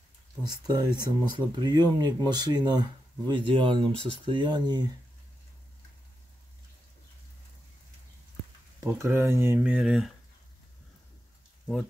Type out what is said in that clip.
Поставится маслоприемник. Машина в идеальном состоянии. По крайней мере, вот.